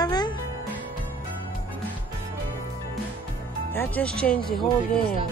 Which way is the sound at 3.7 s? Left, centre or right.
Centre.